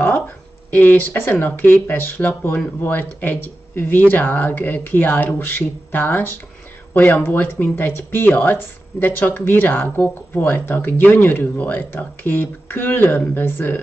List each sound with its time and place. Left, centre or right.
0.7 s speech: left